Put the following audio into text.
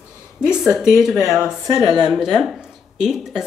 Visszatérve a szerelemre, itt ez